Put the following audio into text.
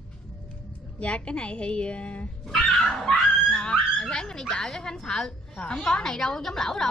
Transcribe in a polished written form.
Dạ cái này thì ngò, hồi sáng cái này chợ cái Khánh sợ không có này đâu giống lẩu đâu.